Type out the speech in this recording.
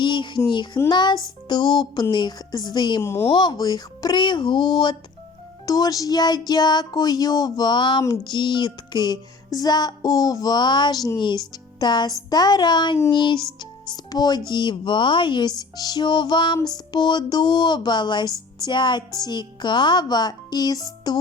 Їхніх наступних зимових пригод. Тож я дякую вам, дітки, за уважність та старанність. Сподіваюсь, що вам сподобалась ця цікава історія.